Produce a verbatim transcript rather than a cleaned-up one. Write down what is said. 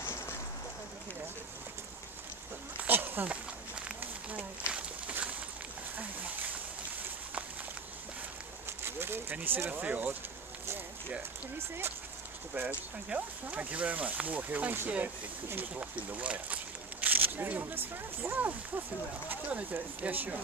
Over here. Right. Okay. Can you see the fjord? Yeah. Yeah. Can you see it? Just about. Thank you. Thank you very much. More hills Thank you. Than anything, because you're blocking the way, actually. Shall we on this first? Yeah, of course we will. Do you want to do it? Yeah, sure.